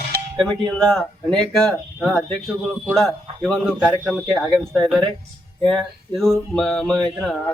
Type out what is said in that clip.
ಕಮಿಟಿಯಿಂದ ಅನೇಕ ಅಧ್ಯಕ್ಷರುಗಳು ಕೂಡ ಈ ಒಂದು ಕಾರ್ಯಕ್ರಮಕ್ಕೆ ಆಗಮಿಸ್ತಾ ಇದ್ದಾರೆ. ಇದು ಇದನ್ನ.